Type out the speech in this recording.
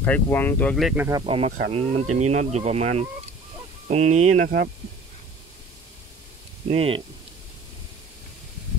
ไขควงตัวเล็กนะครับเอามาขันมันจะมีน็อตอยู่ประมาณ ตรงนี้นะครับ นี่